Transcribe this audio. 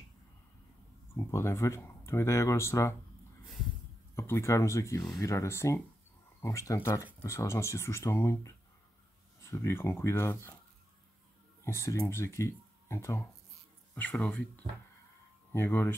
Como podem ver. Então a ideia agora será aplicarmos aqui. Vou virar assim. Vamos tentar, para se elas não se assustam muito. Vamos abrir com cuidado. Inserimos aqui então a esferovite. E agora